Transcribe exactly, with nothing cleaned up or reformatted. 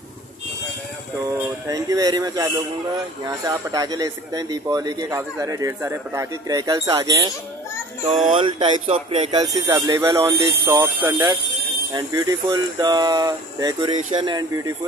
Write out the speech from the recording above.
तो thank you very much आप लोगों का। यहाँ से आप पटाखे ले सकते हैं दीपावली के, काफ़ी सारे ढेर सारे पटाखे क्रैकल्स आ गए हैं। तो all types of crackles is available on this shops under and beautiful the decoration and beautiful.